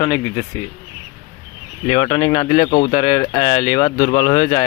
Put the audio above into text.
Tonic দিতেছি। Liver tonic না দিলে কবুতরের লিভার দুর্বল হয়ে যায়।